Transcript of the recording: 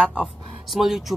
Lot of small YouTubers.